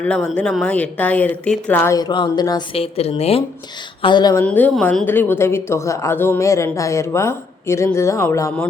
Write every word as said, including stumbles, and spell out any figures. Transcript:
வந்து நம்ம எட்டாயிரத்தி தொள்ளாயிரரூவா வந்து நான் சேர்த்துருந்தேன். அதில் வந்து மந்த்லி உதவித்தொகை அதுவுமே ரெண்டாயிரரூவா இருந்து தான் அவ்வளோ அமௌண்ட்.